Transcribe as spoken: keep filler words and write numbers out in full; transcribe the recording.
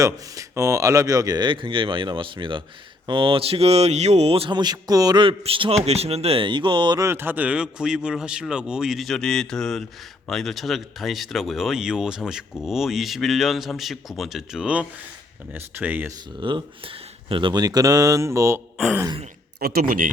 어, 알라비아게 굉장히 많이 남았습니다. 어, 지금 이오오 삼오십구를 시청하고 계시는데 이거를 다들 구입을 하시려고 이리저리들 많이들 찾아다니시더라고요. 이오오 삼오십구, 이십일 년 삼십구 번째 주, 그다음에 에스투에이에스. 그러다 보니까는 뭐 어떤 분이